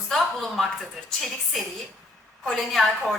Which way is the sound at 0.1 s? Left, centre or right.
Centre.